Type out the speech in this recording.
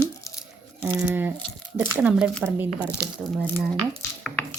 ഇതൊക്കെ നമ്മുടെ പറമ്പിൽ നിന്ന് പറിച്ചെടുത്തുകൊണ്ട് വരുന്നതാണ്.